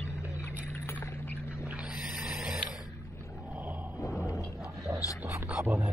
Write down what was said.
なんだ、ちょっと浮かばない。